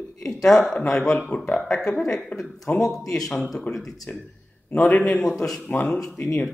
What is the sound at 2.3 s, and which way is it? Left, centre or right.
Speech, left.